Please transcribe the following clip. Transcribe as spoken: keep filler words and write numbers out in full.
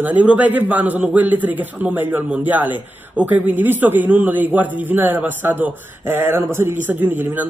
Le europee che vanno sono quelle tre che fanno meglio al mondiale, ok? Quindi visto che in uno dei quarti di finale era passato, eh, erano passati gli Stati Uniti eliminando